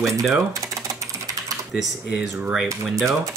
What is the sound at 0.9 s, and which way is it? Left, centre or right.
Typing, right.